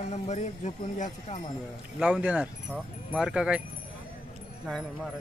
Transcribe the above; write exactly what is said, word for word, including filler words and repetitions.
Number एक झोपून घ्यायचं कामाला. लावून देणार? हो. मार्का काय? नाही नाही, मारा.